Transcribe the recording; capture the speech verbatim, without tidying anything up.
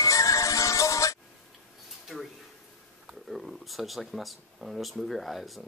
Three. So just like mess, just move your eyes and.